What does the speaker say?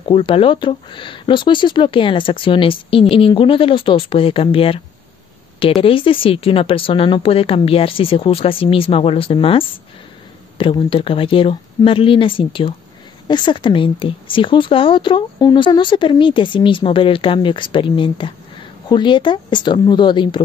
Culpa al otro. Los juicios bloquean las acciones y ninguno de los dos puede cambiar. ¿Queréis decir que una persona no puede cambiar si se juzga a sí misma o a los demás? Preguntó el caballero. Marlina asintió. Exactamente. Si juzga a otro, uno no se permite a sí mismo ver el cambio que experimenta. Julieta estornudó de improviso.